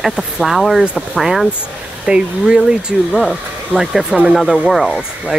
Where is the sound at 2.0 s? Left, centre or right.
Right.